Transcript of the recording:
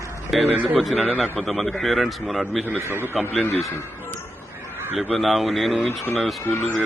నేను ఎందుకు వచ్చినానంటే నాకు కొంతమంది పేరెంట్స్ మన అడ్మిషన్ వచ్చినప్పుడు కంప్లైంట్ చేసింది. లేకపోతే నేను ఊహించుకున్న స్కూల్.